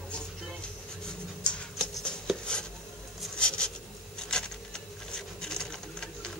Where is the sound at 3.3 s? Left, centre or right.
Centre.